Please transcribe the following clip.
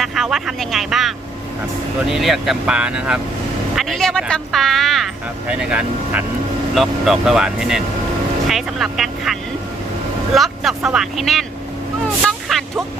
นะคะว่าทำยังไงบ้าง ครับตัวนี้เรียกจำปานะครับ อันนี้เรียกว่าจำปา ครับใช้ในการขันล็อกดอกสว่านให้แน่น ใช้สำหรับการขันล็อกดอกสว่านให้แน่น ต้องขันทุก